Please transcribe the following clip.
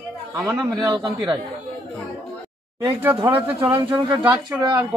আমার নাম মৃণালকান্তি রায়। মেঘটা ধরাতে চড়াং চড়াং করে ডাকছিল আর।